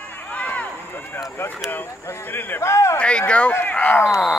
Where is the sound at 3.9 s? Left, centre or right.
Left.